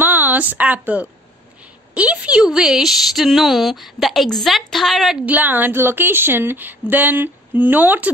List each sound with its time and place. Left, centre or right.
0.0 s a sound: right
2.0 s a woman's voice: centre
5.2 s a woman's voice: right